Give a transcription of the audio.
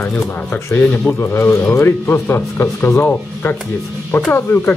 Не знаю. Так что я не буду говорить, просто сказал, как есть. Показываю, как.